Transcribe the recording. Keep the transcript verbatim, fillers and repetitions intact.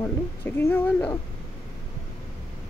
Walo. Sige nga, walo.